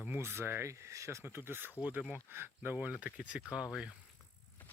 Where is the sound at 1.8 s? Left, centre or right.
Right.